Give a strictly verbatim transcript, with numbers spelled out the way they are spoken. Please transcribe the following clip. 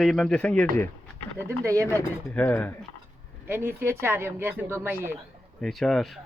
Yemem desen yerdi. Dedim de yemedi. He. En iyisiye çağırıyorum, gelsin dolma yiyek. E, çağır.